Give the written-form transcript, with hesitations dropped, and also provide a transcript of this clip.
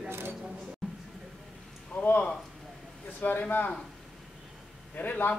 अब यसबारेमा धेरै लामो।